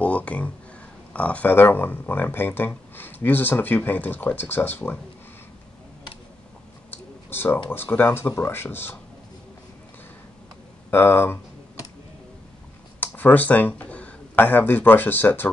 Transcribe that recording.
Looking feather when I'm painting. I've used this in a few paintings quite successfully. So let's go down to the brushes. First thing, I have these brushes set to